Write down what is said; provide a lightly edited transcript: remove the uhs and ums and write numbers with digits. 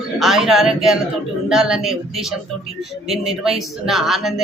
ఆయుర ఆరోగ్యాలతోటి ఉండాలనే ఉద్దేశంతో దీన్ని నిర్వహిస్తున్న ఆనంద.